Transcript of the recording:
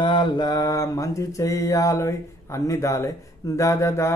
లా మంచి చెయ్యాలోయ్ అన్ని దాలే. The the.